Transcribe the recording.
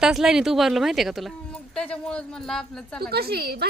तास लाईनीत उभारलो माहितीये का तुला? मग त्याच्यामुळेच म्हणलं आपलं चला. तू कशी?